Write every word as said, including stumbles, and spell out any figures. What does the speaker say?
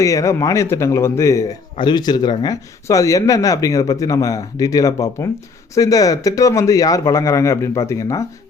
வகையான மானிய திட்டங்களை வந்து அறிவிச்சிருக்கிறாங்க. ஸோ அது என்னென்ன அப்படிங்கிறத பற்றி நம்ம டீட்டெயிலாக பார்ப்போம். ஸோ இந்த திட்டம் வந்து யார் வழங்குறாங்க அப்படின்னு பார்த்தீங்கன்னா,